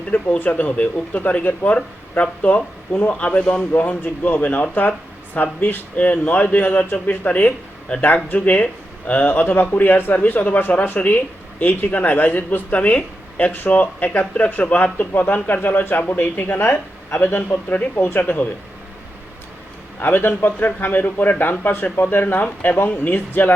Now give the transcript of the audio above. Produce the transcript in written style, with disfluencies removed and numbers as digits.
পৌঁছাতে হবে। উক্ত তারিখের পর প্রাপ্ত কোনো আবেদন গ্রহণযোগ্য হবে না। অর্থাৎ 26/9/2024 তারিখ ডাকযোগে অথবা কুরিয়ার সার্ভিস অথবা সরাসরি এই ঠিকানায় বায়েজিদ বোস্তামী 171 172 প্রধান কার্যালয় চাবুট এই ঠিকানায় আবেদনপত্রটি পৌঁছাতে হবে। আবেদনপত্রের খামের উপরে ডান পাশে পদের নাম এবং নিজ জেলার।